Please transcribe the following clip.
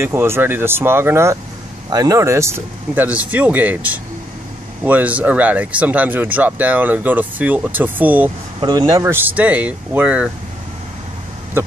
Vehicle was ready to smog or not, I noticed that his fuel gauge was erratic. Sometimes it would drop down, it would go to full, but it would never stay where the